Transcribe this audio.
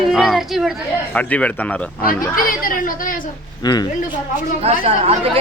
అర్జీ పెడుతున్నారు. అవునులే. రెండు వస్తున్నాయి సార్. రెండు సార్. అప్పుడు.